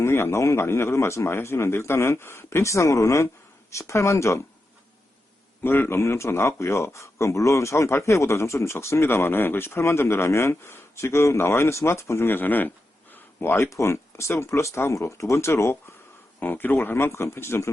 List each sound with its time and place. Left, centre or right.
0.0 s speech: left
5.6 s speech: left
16.4 s speech: left